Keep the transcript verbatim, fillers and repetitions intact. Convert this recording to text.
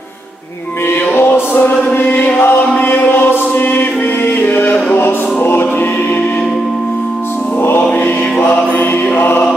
Milosrdný a milostivý je Hospodin, zhovívavý a